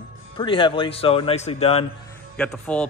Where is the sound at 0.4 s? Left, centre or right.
Centre.